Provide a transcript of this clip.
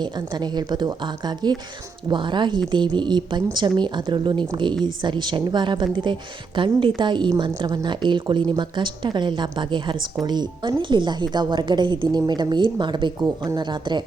ಅಂತಲೇ ಹೇಳ್ಬೋದು. ಹಾಗಾಗಿ ವಾರಾಹಿ ದೇವಿ ಈ ಪಂಚಮಿ, ಅದರಲ್ಲೂ ನಿಮಗೆ ಈ ಸರಿ ಶನಿವಾರ ಬಂದಿದೆ, ಖಂಡಿತ ಈ ಮಂತ್ರವನ್ನು ಹೇಳ್ಕೊಳ್ಳಿ, ನಿಮ್ಮ ಕಷ್ಟಗಳೆಲ್ಲ ಬಗೆಹರಿಸ್ಕೊಳ್ಳಿ. ಮನೇಲಿಲ್ಲ, ಈಗ ಹೊರಗಡೆ ಇದ್ದೀನಿ ಮೇಡಮ್, ಏನು ಮಾಡಬೇಕು ಅನ್ನೋರಾದರೆ.